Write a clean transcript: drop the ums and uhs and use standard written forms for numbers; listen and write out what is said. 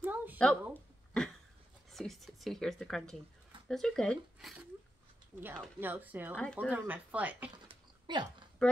No, Sue. Oh. Sue hears the crunching. Those are good. No, no, Sue. I'm holding my foot. Yeah.